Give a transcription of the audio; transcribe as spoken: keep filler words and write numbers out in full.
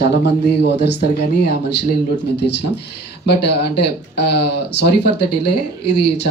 చాలామంది ఓదారుస్తారు కానీ ఆ మనిషి లేని లోటు మేము తీర్చలేం. బట్ అంటే sorry for the delay. ఇది.